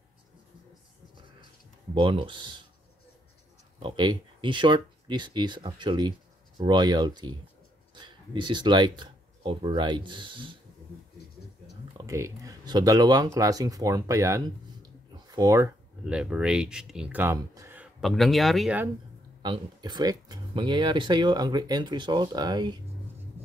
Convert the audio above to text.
Bonus. Okay? In short, this is actually royalty. This is like overrides. Okay. So, dalawang klaseng form pa yan for leveraged income. Pag nangyari yan, ang effect, mangyayari sa'yo, ang end result ay